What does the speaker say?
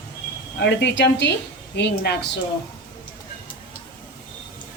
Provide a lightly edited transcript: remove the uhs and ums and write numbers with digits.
અડધી ચમચી હિંગ નાખશું.